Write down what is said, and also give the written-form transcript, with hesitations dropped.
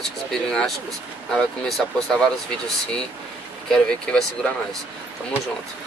Pirinásticos, nós vai começar a postar vários vídeos sim. Quero ver quem vai segurar nós. Tamo junto.